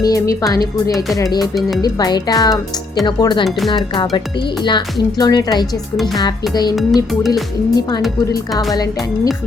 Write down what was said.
మీ పానీపూరి అయితే రెడీ అయిపోయిందండి. బయట తినకూడదు అంటున్నారు కాబట్టి ఇలా ఇంట్లోనే ట్రై చేసుకుని హ్యాపీగా ఎన్ని పూరీలు, ఎన్ని పానీపూరీలు కావాలంటే అన్ని.